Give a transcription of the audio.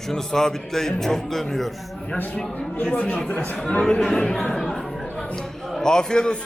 Şunu sabitleyip çok dönüyor. Yaşlı kesin arkadaşlar. Afiyet olsun.